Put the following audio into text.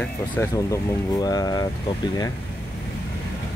Proses untuk membuat kopinya.